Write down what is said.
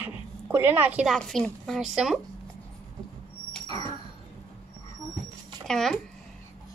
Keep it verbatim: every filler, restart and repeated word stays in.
كلنا أكيد عارفينه. هرسمه. تمام.